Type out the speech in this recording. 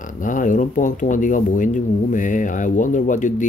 나 여름방학 동안 네가 뭐 했는지 궁금해. I wonder what you did.